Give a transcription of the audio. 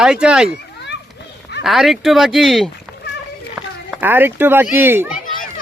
চাই চাই, আর একটু বাকি, আর একটু বাকি।